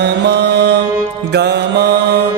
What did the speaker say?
म ग म।